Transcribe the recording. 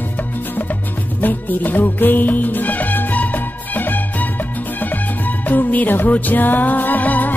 मैं तेरी हो गई, तू मेरा हो जा।